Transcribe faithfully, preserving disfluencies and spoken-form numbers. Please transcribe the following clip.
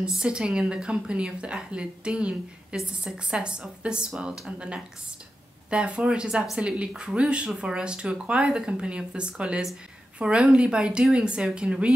And sitting in the company of the Ahl al-Deen is the success of this world and the next. Therefore, it is absolutely crucial for us to acquire the company of the scholars, for only by doing so can we